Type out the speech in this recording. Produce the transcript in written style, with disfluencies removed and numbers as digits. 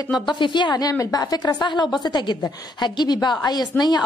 تنضفي فيها. هنعمل بقى فكرة سهلة وبسيطة جدا. هتجيبي بقى اي صينية.